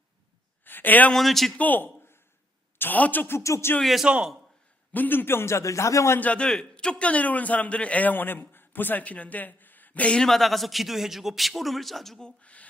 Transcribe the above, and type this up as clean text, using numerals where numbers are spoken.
애양원을 짓고 저쪽 북쪽 지역에서 문둥병자들, 나병 환자들, 쫓겨내려오는 사람들을 애양원에 보살피는데 매일마다 가서 기도해주고 피고름을 짜주고.